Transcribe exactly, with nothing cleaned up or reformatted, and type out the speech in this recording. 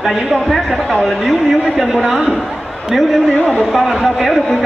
Là những con khác sẽ bắt đầu là níu níu cái chân của nó, níu níu níu mà một con làm sao kéo được.